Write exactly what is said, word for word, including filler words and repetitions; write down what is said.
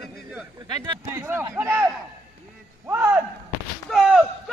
One, two.